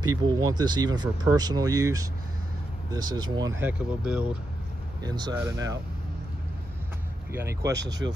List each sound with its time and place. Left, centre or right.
0.2 s speech: centre
5.0 s speech: centre
7.3 s speech: centre